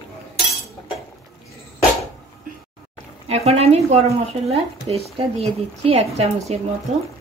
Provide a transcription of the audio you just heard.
এখন আমি গরম মশলার পেস্টটা দিয়ে দিচ্ছি 1 চামচের মতো।